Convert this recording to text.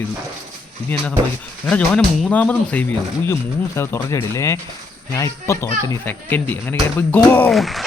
ചെയ്തു. ഇനി എന്നാ സംഭവിക്കും? എടാ ജോനെ മൂന്നാമതും സേവ് ചെയ്തു. ഉയ്യോ, മൂന്ന് സേവ് തുറച്ചടില്ലേ. ഞാൻ ഇപ്പം തോറ്റ സെക്കൻഡ് അങ്ങനെ കയറിയപ്പോൾ ഗോൾ.